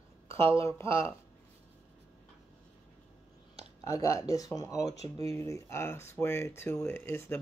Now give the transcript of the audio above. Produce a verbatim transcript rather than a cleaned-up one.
ColourPop. I got this from Ulta Beauty. I swear to it. It's the